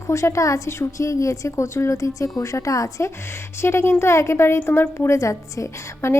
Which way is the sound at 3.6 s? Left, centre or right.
Left.